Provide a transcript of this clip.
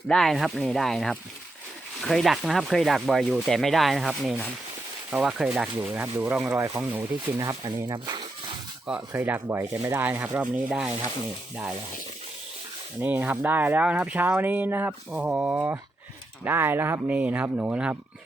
ได้นะครับนี่ได้นะครับ เคยดักนะครับ เคยดักบ่อยอยู่แต่ไม่ได้นะครับ นี่นะครับ เพราะว่าเคยดักอยู่นะครับ ดูร่องรอยของหนูที่กินนะครับ อันนี้นะครับ ก็เคยดักบ่อยแต่ไม่ได้นะครับ รอบนี้ได้นะครับ นี่ได้แล้วครับ อันนี้นะครับได้แล้วนะครับ เช้านี้นะครับ โอ้โห ได้แล้วครับนี่นะครับ หนูนะครับ